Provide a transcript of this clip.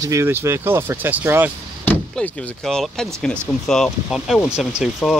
To view this vehicle or for a test drive, please give us a call at Pentagon at Scunthorpe on 01724